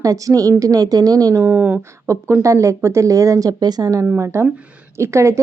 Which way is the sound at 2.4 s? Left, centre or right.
Right.